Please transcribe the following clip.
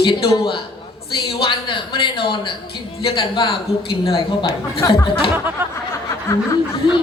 คิดดูอ่ะ4 วันอ่ะ ไม่ได้นอนอ่ะ คิดเรียกกันว่ากูกินอะไรเข้าไป อุ้ยพี่